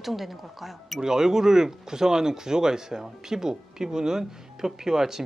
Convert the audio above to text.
결정되는 걸까요? 우리가 얼굴을 구성하는 구조가 있어요. 피부는 표피와